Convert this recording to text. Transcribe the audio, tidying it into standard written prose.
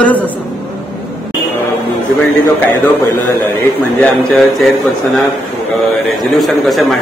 गरज आसा. म्युनिसिपालिटीचो कायदो पळयलो जाल्यार एक म्हणजे आमच्या चेअरपर्सनाक रेजोल्युशन कशें.